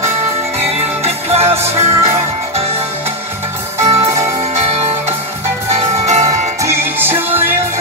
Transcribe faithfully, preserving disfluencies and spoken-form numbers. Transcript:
In the classroom, teacher.